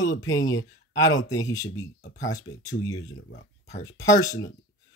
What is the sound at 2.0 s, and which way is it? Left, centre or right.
Speech, left.